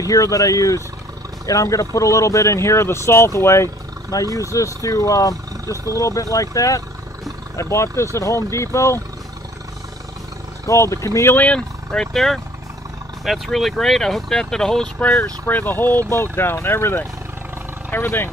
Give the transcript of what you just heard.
Here that I use, and I'm going to put a little bit in here of the salt away, and I use this to just a little bit like that. I bought this at Home Depot. It's called the Chameleon right there. That's really great. I hooked that to the hose sprayer, spray the whole boat down, everything. Everything.